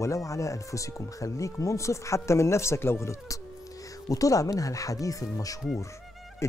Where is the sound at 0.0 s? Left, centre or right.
Left.